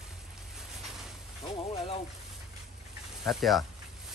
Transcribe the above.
Thủ mũ lại luôn. Hết chưa?